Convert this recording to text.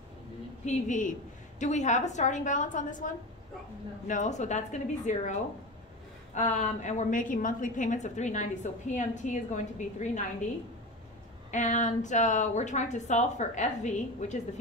PV. Do we have a starting balance on this one? No. No, so that's going to be 0. And we're making monthly payments of $390, so PMT is going to be $390. And we're trying to solve for FV, which is the